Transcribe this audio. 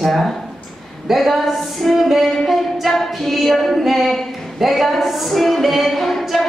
자, 내 가슴에 활짝 피었네. 내 가슴에 활짝.